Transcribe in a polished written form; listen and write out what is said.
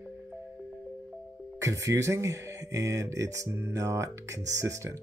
confusing and it's not consistent.